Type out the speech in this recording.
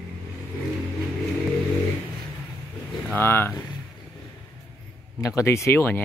Đó. Nó có tí xíu rồi nha.